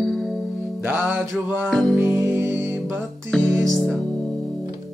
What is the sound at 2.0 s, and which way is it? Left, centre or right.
Music, right.